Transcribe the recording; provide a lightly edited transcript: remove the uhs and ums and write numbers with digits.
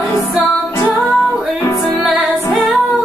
He's so tall and some as hell.